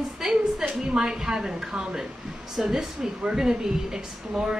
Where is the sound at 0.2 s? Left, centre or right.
Centre.